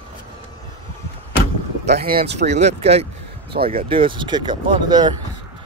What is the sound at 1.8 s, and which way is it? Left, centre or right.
Speech, right.